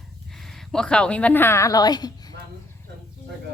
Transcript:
หัวเข่ามีปัญหาลอย มัน